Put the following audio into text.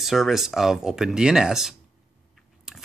Service of OpenDNS.